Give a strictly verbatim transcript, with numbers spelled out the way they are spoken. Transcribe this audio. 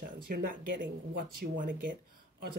You're not getting what you want to get out of.